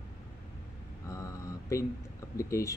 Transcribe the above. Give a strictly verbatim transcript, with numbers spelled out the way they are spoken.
uh, paint application.